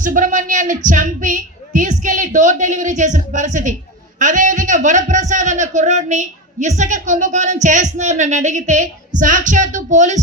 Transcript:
సుబ్రహ్మణ్యాన్ని చంపి తీసుకెళ్లి door delivery చేసిన పరిస్థితి. అదేవిధంగా వరప్రసాద్ అన్న కుర్రోడిని ఇసుక కుంభకోణం చేస్తున్నారు నన్ను అడిగితే సాక్షాత్తు పోలీసు.